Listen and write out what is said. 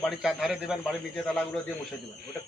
বাড়ির চারধারে দেবেন, বাড়ির নিচে তালাগুলো দিয়ে মুছে দেবেন। ওটা।